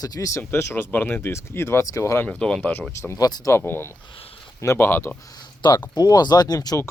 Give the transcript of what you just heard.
28 теж розбарний диск. І 20 кг довантажувач. Там 22, по-моєму. Небагато. Так, по заднім чулкам.